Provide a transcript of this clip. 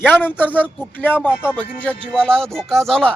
यानंतर जर कुठल्या माता भगिनीच्या जीवाला धोका झाला.